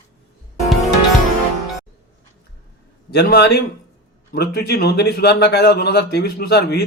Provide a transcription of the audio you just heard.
जन्म आणि मृत्यूची नोंदणी सुधारणा कायदा 2023 नुसार विहित.